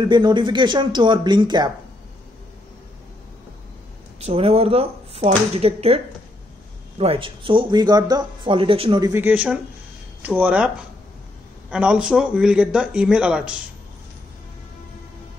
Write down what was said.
Will be a notification to our Blynk app. So whenever the fall is detected, right, so we got the fall detection notification to our app, and also we will get the email alerts.